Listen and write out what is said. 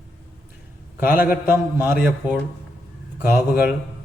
കാലഘട്ടം മാറിയപ്പോൾ കാവുകൾ